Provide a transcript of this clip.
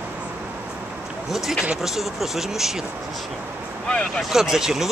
Ну ответьте на простой вопрос, вы же мужчина. Зачем? Как зачем? Ну.